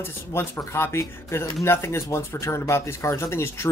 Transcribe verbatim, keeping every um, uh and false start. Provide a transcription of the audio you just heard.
It's once per copy, because nothing is once per turn about these cards. Nothing is true.